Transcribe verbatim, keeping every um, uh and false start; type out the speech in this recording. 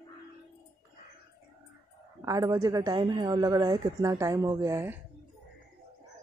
आठ बजे का टाइम है और लग रहा है कितना टाइम हो गया है।